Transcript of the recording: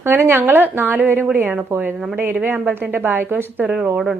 അങ്ങനെ ഞങ്ങൾ നാലുപേരും കൂടിയാണ് പോയത്. നമ്മുടെ എരുവ അമ്പലത്തിന്റെ ബാക്ക് വശത്തൊരു റോഡുണ്ട്.